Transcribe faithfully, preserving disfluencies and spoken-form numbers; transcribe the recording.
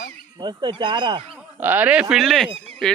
मस्त चार हा. अरे, फिल्डिंग.